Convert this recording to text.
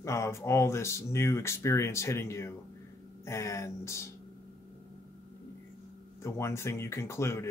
Of all this new experience hitting you, and the one thing you conclude